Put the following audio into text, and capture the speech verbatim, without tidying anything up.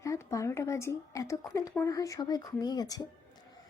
রাত বারোটা বাজে, এতক্ষণে তো মনে হয় সবাই ঘুমিয়ে গেছে।